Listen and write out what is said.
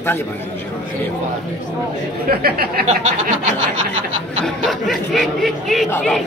Italia perché in giro. No, no.